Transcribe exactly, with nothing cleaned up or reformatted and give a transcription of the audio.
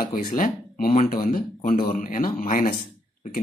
வைஸில் மொமெண்ட்டை வந்து கொண்டு வரணும். ஏன்னா மைனஸ். ஓகே.